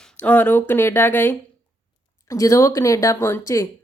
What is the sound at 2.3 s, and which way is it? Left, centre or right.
A woman's voice, left.